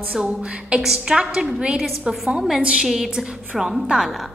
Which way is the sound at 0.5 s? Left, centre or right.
Right.